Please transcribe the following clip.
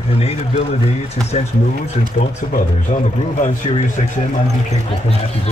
Innate ability to sense moods and thoughts of others. On the Groove on Sirius XM, I'm BK Griffin. Happy